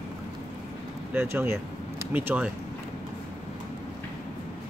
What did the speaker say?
呢一張嘢搣咗佢。